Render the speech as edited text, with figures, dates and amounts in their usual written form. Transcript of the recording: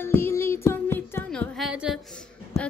Lily Tommy down your head.